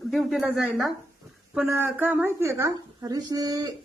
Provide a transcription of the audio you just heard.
ड्युटीला जायला. पण का माहितीये का, ऋषी.